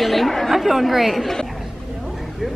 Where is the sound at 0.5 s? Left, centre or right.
Centre.